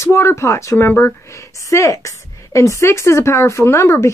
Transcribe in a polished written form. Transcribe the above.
Water pots, remember? 6. And 6 is a powerful number.